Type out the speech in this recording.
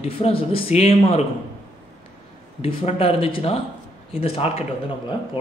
Difference வந்து சேமாக இருக்கணும். டிஃப்ரெண்ட்டாக இருந்துச்சுன்னா இந்த ஷார்ட்கட் வந்து நம்ம.